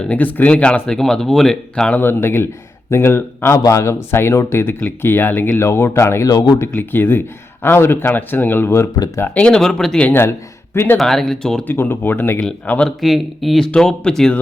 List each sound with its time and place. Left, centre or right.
0.1 s speech: left; by 1.5 s centre
2.0 s speech: left
2.9 s speech: left
3.5 s a man's voice: left
4.2 s speech: left
5.5 s speech: left
6.7 s speech: left
9.5 s speech: centre
10.1 s speech: left
10.9 s speech: centre
11.6 s speech: left
13.0 s speech: centre
13.7 s speech: centre